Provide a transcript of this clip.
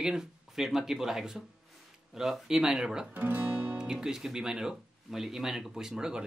Second फ्रेटमा capo राखेको छु र ए माइनरबाट, गीतको scale be minor हो, मैले ए माइनरको पोजिसनबाट गर्दै।